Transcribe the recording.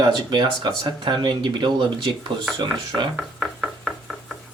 Birazcık beyaz katsak ten rengi bile olabilecek pozisyonda şu an.